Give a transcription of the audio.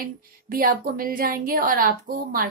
भी आपको मिल जाएंगे और आपको।